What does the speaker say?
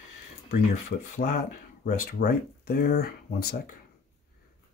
Bring your foot flat, rest right there. One sec.